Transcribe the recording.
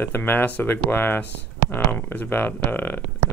That the mass of the glass is about